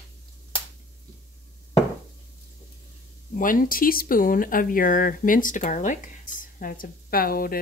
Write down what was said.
1 teaspoon of your minced garlic. That's about